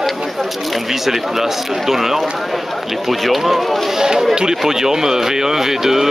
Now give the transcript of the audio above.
On vise les places d'honneur, les podiums, tous les podiums, V1, V2,